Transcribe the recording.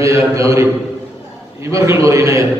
R Gowri இவர்கள் ஒரு இணையர்.